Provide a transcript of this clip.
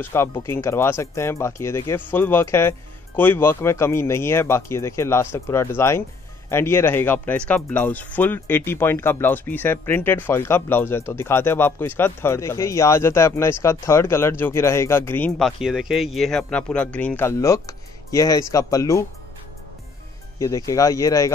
उसका आप बुकिंग करवा सकते हैं। बाकी ये देखिए फुल वर्क है, कोई वर्क में कमी नहीं है। बाकी ये देखिए लास्ट तक पूरा डिज़ाइन। एंड ये रहेगा अपना इसका blouse, full 80 point का ब्लाउज पीस है, प्रिंटेड फॉइल का ब्लाउज है। तो दिखाते हैं अब आपको इसका थर्ड कलर। देखिए ये आ जाता है अपना इसका थर्ड कलर जो कि रहेगा ग्रीन। बाकी ये देखिए ये है अपना पूरा ग्रीन का लुक। ये है इसका पल्लू, ये देखिएगा ये रहेगा।